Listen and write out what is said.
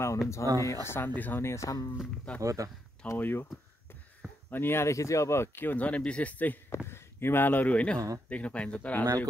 हुनुहुन्छ भने अशान्ति छ भने शान्त हो त ठाउँ यो। अनि यहाँदेखि चाहिँ अब के हुन्छ भने विशेष चाहिँ हिमालहरू होइन देख्न पाइन्छ। तर।